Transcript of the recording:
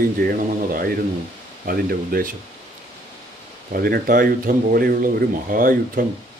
ചെയ്യണമെന്നതായിരുന്നു അതിന്റെ ഉദ്ദേശം. പതിനെട്ടാം യുദ്ധം പോലെയുള്ള ഒരു മഹായുദ്ധം.